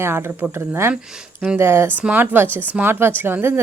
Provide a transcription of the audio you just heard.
Order போட்டிருந்தேன். இந்த smart வாட்சில் வந்து இந்த